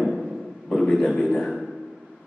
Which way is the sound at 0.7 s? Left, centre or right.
Centre.